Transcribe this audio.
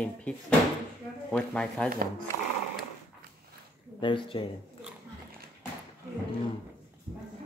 Pizza with my cousins. There's Jaden.